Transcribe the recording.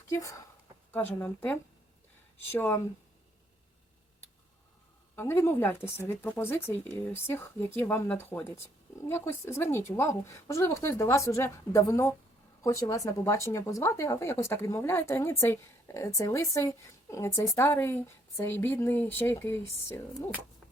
Кубків каже нам те, що не відмовляйтеся від пропозицій всіх, які вам надходять. Якось зверніть увагу, можливо, хтось до вас уже давно хоче вас на побачення позвати, а ви якось так відмовляєте. Ні, цей лисий, цей старий, цей бідний, ще якийсь. Ну,